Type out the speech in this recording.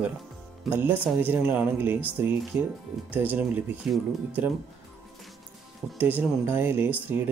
വരാം. നല്ല സാഹചര്യങ്ങളാണെങ്കിലേ സ്ത്രീക്ക് ഉത്തേജനം ലഭിക്കുകയുള്ളൂ. ഇത്തരം ഉത്തേജനമുണ്ടായാലേ സ്ത്രീയുടെ